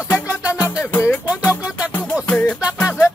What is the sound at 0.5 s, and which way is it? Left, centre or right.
Music, left.